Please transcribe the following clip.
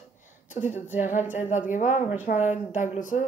წუთი წუთზე ახალი წელი დადგება, ღმერთმა დაგლოცოს.